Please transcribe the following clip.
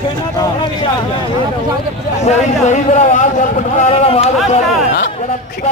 صحیح، صحیح، ذرا آواز ہے، پٹکار والا آواز ہے۔ ہاں؟